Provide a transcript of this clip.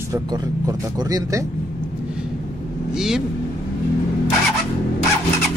Nuestro cortacorriente y.